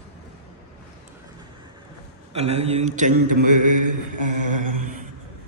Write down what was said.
ឥឡូវយើងចេញទៅមើលអឺ។